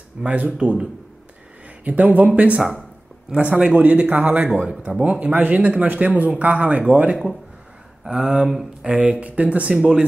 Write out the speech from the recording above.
mas o todo. Então vamos pensar nessa alegoria de carro alegórico, tá bom? Imagina que nós temos um carro alegórico que tenta